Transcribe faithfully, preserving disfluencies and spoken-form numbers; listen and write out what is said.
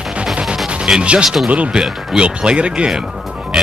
In just a little bit, we'll play it again.